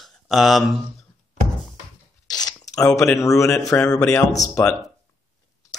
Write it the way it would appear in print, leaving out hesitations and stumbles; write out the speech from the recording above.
I hope I didn't ruin it for everybody else, but